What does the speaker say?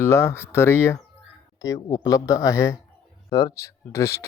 जिल्हास्तरीय ते उपलब्ध आहे. सर्च.